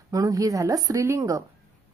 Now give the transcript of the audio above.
म्हणून हे झालं स्त्रीलिंग.